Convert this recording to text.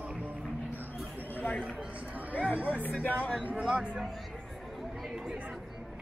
Like, yeah, go and sit down and relax.